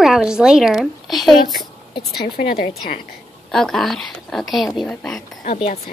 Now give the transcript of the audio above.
Hours later. Hey, it's time for another attack. Oh god. Okay, I'll be right back. I'll be outside.